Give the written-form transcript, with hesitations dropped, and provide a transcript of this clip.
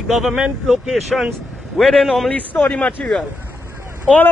Government locations where they normally store the material. All